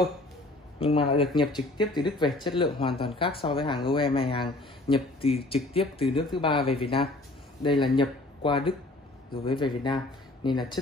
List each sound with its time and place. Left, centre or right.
0.7 s a man's voice: left